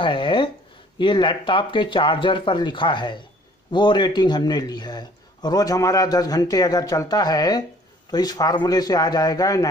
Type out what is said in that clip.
है, ये लैपटॉप के चार्जर पर लिखा है, वो रेटिंग हमने ली है। रोज़ हमारा 10 घंटे अगर चलता है तो इस फार्मूले से आ जाएगा।